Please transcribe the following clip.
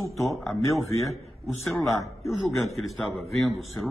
A meu ver, o celular. Eu julgando que ele estava vendo o celular,